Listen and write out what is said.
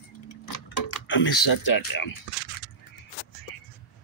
Let me set that down.